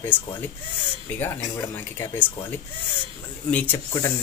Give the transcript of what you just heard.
వేసుకోవాలి. ఇక నేను కూడా మంకీ క్యాప్ వేసుకోవాలి. మళ్ళీ మీకు చెప్పుకుంటాను.